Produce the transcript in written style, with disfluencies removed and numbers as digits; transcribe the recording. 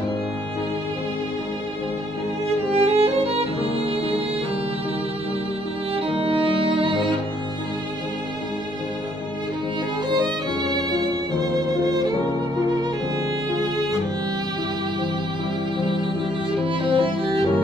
(no speech)